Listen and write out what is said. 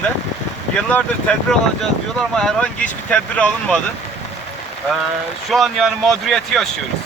Yıllardır tedbir alacağız diyorlar ama herhangi hiçbir tedbir alınmadı. Şu an yani mağduriyeti yaşıyoruz.